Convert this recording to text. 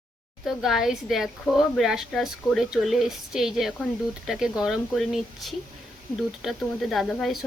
তো গাইস দেখো, brush trash করে চলে এসছে। এই যে এখন দুধটাকে গরম করে নিচ্ছি। দুধটা তোমাদের দাদাভাই।